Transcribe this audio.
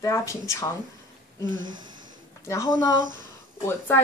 大家品尝。然后呢，我在。